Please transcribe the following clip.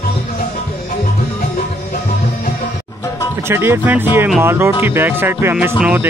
अच्छा dear friends, ये माल road की बैक साइड पे हमें स्नो।